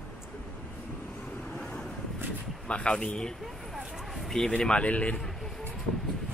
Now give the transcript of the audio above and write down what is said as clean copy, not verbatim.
มาคราวนี้ พี่ไม่ได้มาเล่นๆ